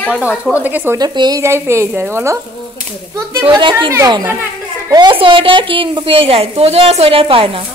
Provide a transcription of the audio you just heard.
ছোট থেকে সোয়েটার পেয়েই যায়, পেয়ে যায়, বলো। সোয়েটার কিনতে হয় না, ও সোয়েটার পেয়ে যায়, তোজো আর সোয়েটার পায় না।